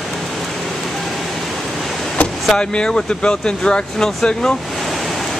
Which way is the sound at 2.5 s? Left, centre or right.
Centre.